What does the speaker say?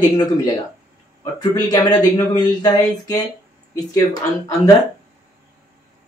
देखने को मिलेगा और ट्रिपल कैमरा देखने को मिलता है इसके अंदर।